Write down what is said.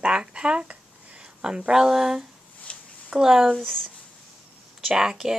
Backpack, umbrella, gloves, jacket.